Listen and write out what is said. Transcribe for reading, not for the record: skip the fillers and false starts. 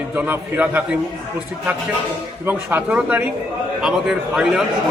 জনাব ফিরহাদ হাকিম উপস্থিত থাকছেন এবং 17 তারিখ আমাদের ফাইনাল।